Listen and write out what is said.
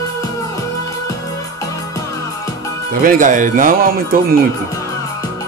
Tá vendo, galera? Não aumentou muito.